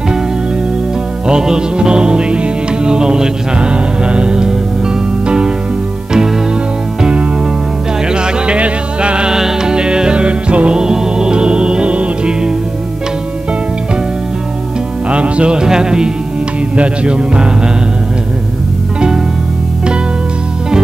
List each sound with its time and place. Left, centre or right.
1.2 s music: centre
7.0 s music: right
10.8 s music: centre
15.0 s music: right
16.7 s speech: right